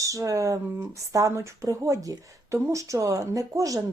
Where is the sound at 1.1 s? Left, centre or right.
Right.